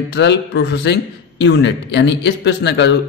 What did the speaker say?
Central processing unit. यानी इस प्रश्न का जो